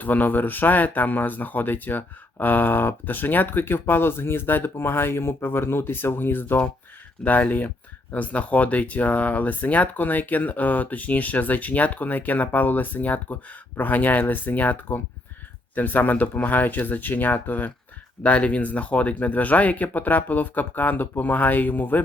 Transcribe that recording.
Воно вирушає, там знаходить пташенятко, яке впало з гнізда, і допомагає йому повернутися в гніздо. Далі знаходить лисенятко, на яке, точніше, зайченятко, на яке напало лисенятко, проганяє лисенятко, тим самим допомагаючи зайченятові. Далі він знаходить медвежа, яке потрапило в капкан, допомагає йому.